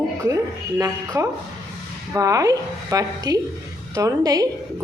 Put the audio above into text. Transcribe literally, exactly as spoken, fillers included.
மூக்கு, ନାକ, வாய், ପାଟି, தொண்டை.